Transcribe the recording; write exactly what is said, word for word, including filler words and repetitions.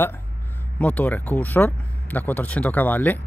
Motore Cursor da quattrocento cavalli.